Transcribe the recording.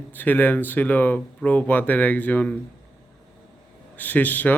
ছিলেন শ্রীল প্রভুপাদের একজন শিষ্য।